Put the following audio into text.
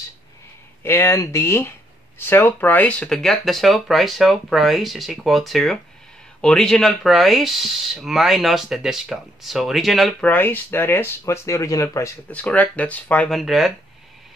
And the sale price, so to get the sale price is equal to original price minus the discount. So original price, that is, what's the original price? That's correct, that's 500.